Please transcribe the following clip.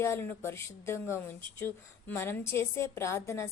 పరిశుద్ధంగా ఉంచుచు మనం చేసే ప్రార్థన.